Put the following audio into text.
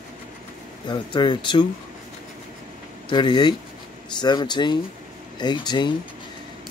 Got a 32, 38, 17, 18.